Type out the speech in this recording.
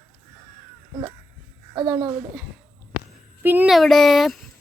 അതാണ് അവിടെ. പിന്നെ ഇവിടെ.